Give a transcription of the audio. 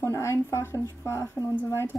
Von einfachen Sprachen und so weiter.